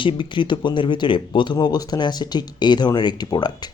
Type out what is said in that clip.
বিক্রিত পণ্যের ভিতরে প্রথম অবস্থানে আছে ঠিক এই ধরনের একটি প্রোডাক্ট।